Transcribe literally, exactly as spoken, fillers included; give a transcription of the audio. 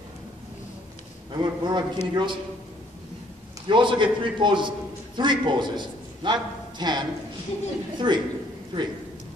Where are my bikini girls? You also get three poses. Three poses, not ten, three, three.